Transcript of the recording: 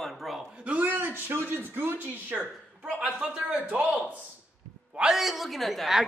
Bro. They're looking at the children's Gucci shirt. Bro, I thought they were adults. Why are they looking at that?